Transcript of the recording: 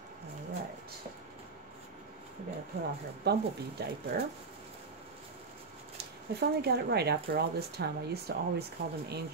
All right. We're going to put on her bumblebee diaper. I finally got it right after all this time. I used to always call them angel.